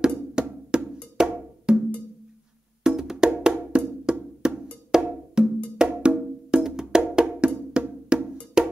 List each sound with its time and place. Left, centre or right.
0.3 s percussion: centre
1.1 s wood block: centre
2.8 s wood block: centre
4.9 s percussion: centre
5.4 s wood block: centre
7.2 s music: centre
8.6 s cowbell: centre